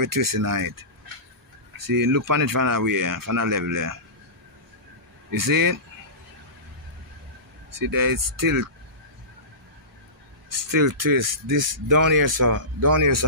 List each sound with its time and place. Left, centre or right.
0.0 s speech: right
1.9 s speech: right
5.3 s speech: right
7.8 s speech: right
10.7 s speech: right